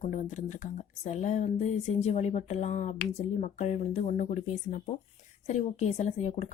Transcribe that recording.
கொண்டு வந்திருந்திருக்காங்க. சிலை வந்து செஞ்சு வழிபட்டலாம் அப்படின்னு சொல்லி மக்கள் வந்து ஒன்று கூடி பேசினப்போ, சரி ஓகே சிலை செய்ய கொடுக்க.